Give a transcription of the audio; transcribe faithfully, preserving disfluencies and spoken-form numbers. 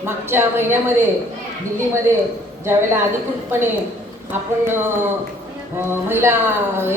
मागच्या महिन्यामध्ये दिल्लीमध्ये ज्यावेळेला अधिकृतपणे आपण अ, अ, महिला.